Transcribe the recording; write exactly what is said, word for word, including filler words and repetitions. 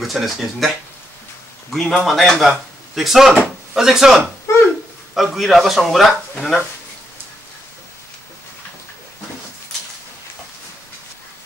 Chana skin de. Gui ma mana ba. Jackson. Oh Jackson. Ah gui ra ba songbra nana.